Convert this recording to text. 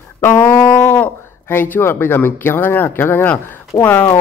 Đó, hay chưa? Bây giờ mình kéo ra nha, kéo ra nha. Wow.